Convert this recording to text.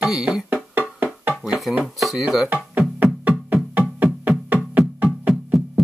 E, we can see that.